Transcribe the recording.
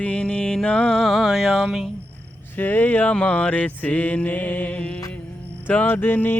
চিনি না আমি, সে আমারে চেনে। চাঁদনি।